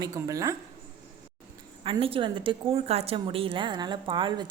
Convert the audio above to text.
கும்பிடலாம். அன்னைக்கு வந்துட்டு கூழ் காய்ச்ச முடியல, அதனால் பால் வச்சு.